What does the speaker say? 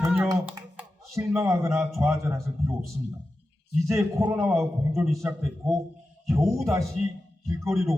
전혀 실망하거나 좌절하실 필요 없습니다. 이제 코로나와 공존이 시작됐고 겨우 다시 길거리로.